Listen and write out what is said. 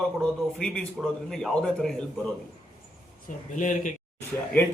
ಕೊಡೋದು, ಫ್ರೀ ಬೀಸ್ ಕೊಡೋದ್ರಿಂದ ಯಾವುದೇ ಥರ ಹೆಲ್ಪ್ ಬರೋದಿಲ್ಲ. ಸರ್, ಬೆಲೆ ಏರಿಕೆ ವಿಷಯ ಹೇಳ್.